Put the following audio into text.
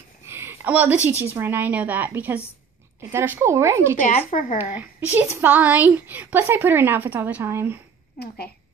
Well, the tutus were in, I know that, because kids at our school were wearing tutus. Bad for her. She's fine. Plus, I put her in outfits all the time. Okay.